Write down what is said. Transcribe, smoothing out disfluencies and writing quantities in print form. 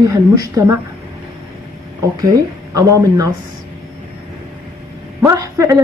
المجتمع، okay، أمام الناس. ما راح فعلا.